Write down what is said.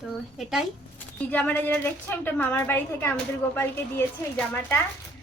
তো এটাই। এই জামাটা যেটা দেখছো, এটা মামার বাড়ি থেকে আমাদের গোপালকে দিয়েছে এই জামাটা।